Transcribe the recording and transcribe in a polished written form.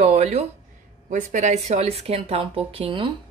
Óleo. Vou esperar esse óleo esquentar um pouquinho.